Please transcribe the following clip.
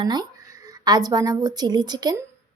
বানাই। আজ বানাবো চিলি চিকেন।